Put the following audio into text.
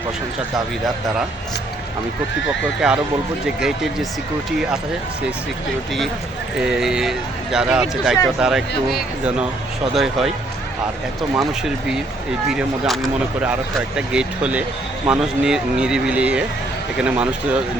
প্রশংসার দাবিদার তারা। আমি কর্তৃপক্ষকে আরও বলবো যে গেটের যে সিকিউরিটি আছে, সেই সিকিউরিটি যারা আছে দায়িত্ব, তারা একটু যেন সদয় হয়। আর এত মানুষের ভিড়, এই ভিড়ের মধ্যে আমি মনে করি আরও কয়েকটা গেট হলে মানুষ নিরিবিলি এখানে মানুষ।